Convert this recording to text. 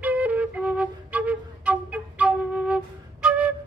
(no speech)